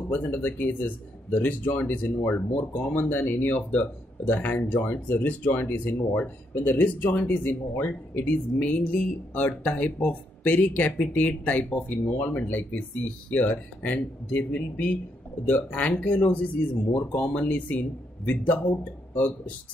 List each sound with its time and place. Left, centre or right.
0.1 s speech: left